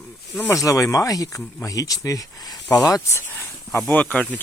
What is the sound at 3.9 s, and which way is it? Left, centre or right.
Speech, left.